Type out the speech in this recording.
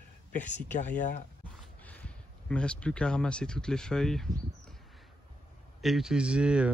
Persicaria. Il ne me reste plus qu'à ramasser toutes les feuilles et utiliser